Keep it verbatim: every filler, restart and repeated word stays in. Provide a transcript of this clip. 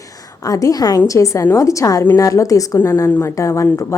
అది హ్యాంగ్ చేశాను. అది చార్మినార్లో తీసుకున్నాను అనమాట. వన్.